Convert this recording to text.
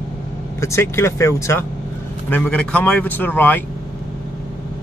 Particulate filter, and then we're going to come over to the right.